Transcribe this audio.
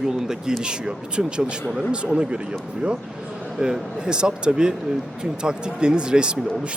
Yolunda gelişiyor. Bütün çalışmalarımız ona göre yapılıyor. Hesap tabii tüm taktik deniz resmini oluşturuyor.